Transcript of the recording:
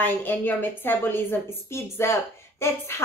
And your metabolism speeds up. That's